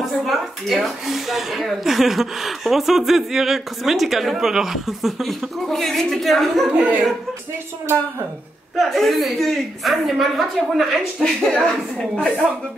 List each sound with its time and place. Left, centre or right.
0.0 s speech: centre
6.7 s speech: right
8.7 s speech: centre
11.6 s a woman's voice: centre